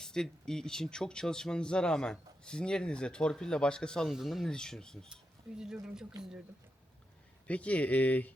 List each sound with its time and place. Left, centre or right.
0.0 s speech: centre
4.1 s speech: centre
5.5 s speech: centre
7.4 s speech: centre